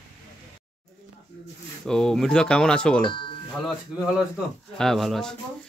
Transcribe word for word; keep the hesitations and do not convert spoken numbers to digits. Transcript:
তো মিঠুদা কেমন আছো বলো? ভালো আছি, তুমি ভালো আছো তো? হ্যাঁ ভালো আছি।